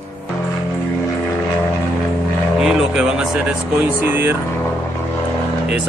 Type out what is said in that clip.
Y lo que van a hacer es coincidir esa.